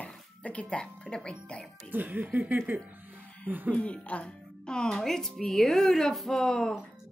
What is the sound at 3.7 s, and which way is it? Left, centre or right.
A woman's voice, left.